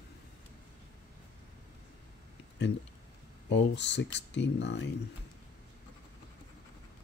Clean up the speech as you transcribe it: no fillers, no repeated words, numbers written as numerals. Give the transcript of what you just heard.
And 069.